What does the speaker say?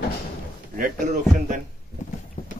Red color option then.